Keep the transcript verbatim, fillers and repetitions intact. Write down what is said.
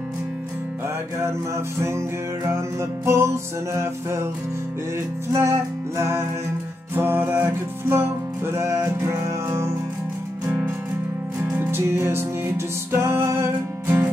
I got my finger on the pulse and I felt it flatline. Thought I could float, but I drowned. The tears need to start.